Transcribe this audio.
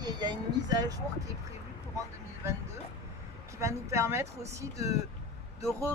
Et il y a une mise à jour qui est prévue courant 2022 qui va nous permettre aussi de